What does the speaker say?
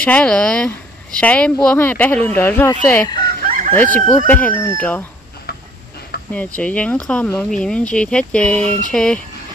Sai rồi sai em buông hay bé luôn rồi rồi xe để chỉ bú bé luôn rồi nè chỉ những khó mà vì mình chỉ thế chế.